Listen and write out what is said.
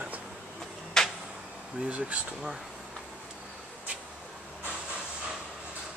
Music store.